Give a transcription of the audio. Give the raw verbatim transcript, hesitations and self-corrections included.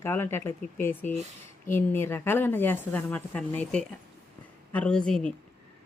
కావాలంటే అట్లా తిప్పేసి ఎన్ని రకాలుగా చేస్తుంది అనమాట తనైతే ఆ రోజీని.